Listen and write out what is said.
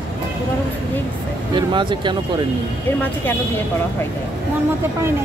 15 বছর হয়ে গেছে। এর মাঝে কেন করেননি? এর মাঝে কেন বিয়ে করা হয় নাই? মন মতো পাই নাই।